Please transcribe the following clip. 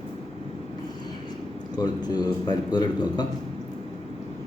കുറച്ച് പരിപ്പ് കറി എടുത്ത് നോക്കാം.